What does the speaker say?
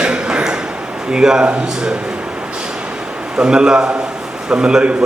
ಈಗ ತಮ್ಮೆಲ್ಲರಿಗೂ.